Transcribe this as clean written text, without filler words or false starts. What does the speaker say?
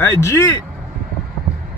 Hey, G!